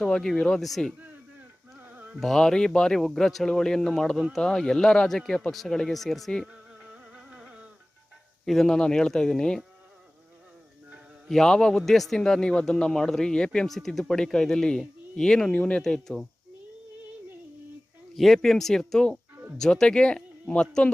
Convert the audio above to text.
ವಿರೋಧಿಸಿ ಭಾರಿ ಭಾರಿ ಉಗ್ರ ಚಳುವಳಿಯನ್ನು ಮಾಡಿದಂಥ ಎಲ್ಲ ರಾಜಕೀಯ ಪಕ್ಷಗಳಿಗೆ ಸೇರಿಸಿ ಇದನ್ನು ನಾನು ಹೇಳ್ತಾ ಇದ್ದೀನಿ. ಯಾವ ಉದ್ದೇಶದಿಂದ ನೀವು ಅದನ್ನು ಮಾಡಿದ್ರಿ? APMC ತಿದ್ದುಪಡಿ ಕಾಯ್ದೆಯಲ್ಲಿ ಏನು ನ್ಯೂನತೆ ಇತ್ತು? APMC ಇತ್ತು, ಜೊತೆಗೆ ಮತ್ತೊಂದು.